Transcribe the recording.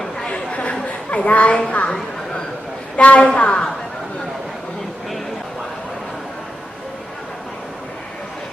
ถ่ายได้ค่ะ ได้ค่ะ